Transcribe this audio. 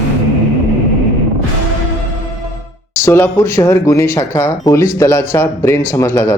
सोलापूर शहर गुन्हे शाखा पोलीस दलाचा ब्रेन समजला जातो.